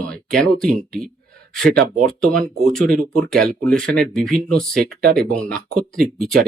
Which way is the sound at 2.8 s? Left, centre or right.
Right.